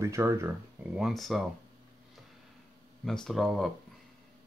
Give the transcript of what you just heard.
Charger, one cell. Messed it all up.